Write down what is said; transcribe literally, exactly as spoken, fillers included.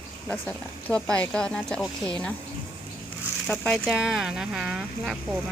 ลักษณะทั่วไปก็น่าจะโอเคนะ ต่อไปจ้านะคะรากโผล่มา